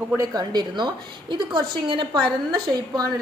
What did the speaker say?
കൂടി കണ്ടിരുന്നു. ഇത് കുറച്ചിങ്ങനെ പരന്ന ഷേപ്പാണ്.